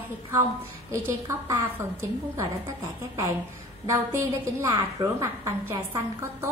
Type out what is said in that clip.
Hay không? Thì Trang có 3 phần chính muốn gửi đến tất cả các bạn. Đầu tiên đó chính là rửa mặt bằng trà xanh có tốt.